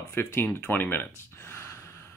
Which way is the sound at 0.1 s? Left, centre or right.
Left.